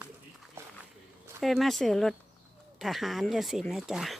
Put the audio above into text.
เคยมาซื้อรถ ทหารจังซี่แหมจ้ะ